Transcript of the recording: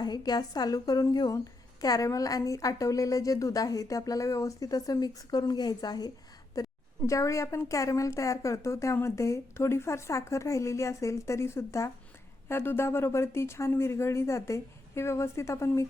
आहे. गॅस चालू करून घेऊन कॅरेमल आणि आटवलेलं जे दूध आहे ते आपल्याला व्यवस्थित असं मिक्स करून घ्यायचं आहे. तर ज्यावेळी आपण कॅरेमल तयार करतो त्यामध्ये थोडीफार साखर राहिलेली असेल तरीसुद्धा ह्या दुधाबरोबर ती छान विरघळली जाते. हे व्यवस्थित आपण मिक्स.